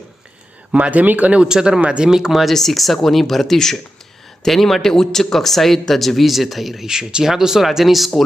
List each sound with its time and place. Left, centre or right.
0.7 s speech: right; by 2.5 s centre
2.5 s speech: centre